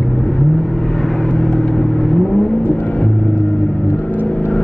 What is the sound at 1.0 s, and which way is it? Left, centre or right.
Vehicle, centre.